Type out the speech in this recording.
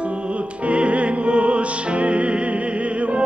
月串。